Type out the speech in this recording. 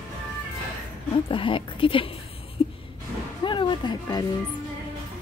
What the heck? Look at that. I don't know what the heck that is.